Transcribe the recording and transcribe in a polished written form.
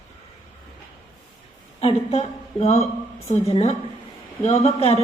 അടുത്ത സൂചന, ഗോവക്കാരൻ.